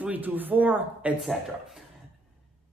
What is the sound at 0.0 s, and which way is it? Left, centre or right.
A woman's voice, centre.